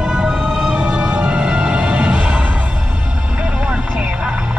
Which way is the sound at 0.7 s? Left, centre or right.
Right.